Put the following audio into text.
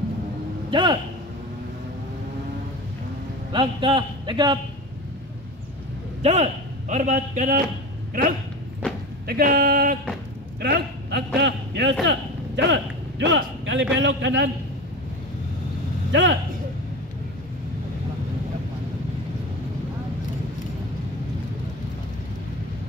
Jalan. Langkah tegap. Jalan. Hormat kanan. Gerak. Tegak. Gerak. Langkah biasa. Jalan. Dua kali belok kanan. Jalan.